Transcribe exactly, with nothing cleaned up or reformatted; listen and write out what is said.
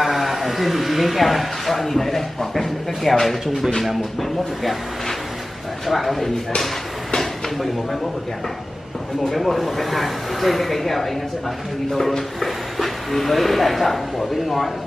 Ở trên vị trí cánh kèo này, các bạn nhìn thấy này, khoảng cách giữa các kèo này trung bình là một mét mốt một kèo. Đấy, các bạn có thể nhìn thấy trung bình một mét mốt một kèo, từ một mét mốt đến một mét hai. Trên cái cánh kèo anh em sẽ bắn thanh guitar luôn. Thì với cái tải trọng của viên ngói.